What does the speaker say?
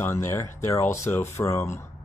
On there. They're also from